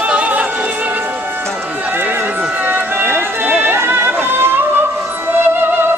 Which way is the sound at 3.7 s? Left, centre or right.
Right.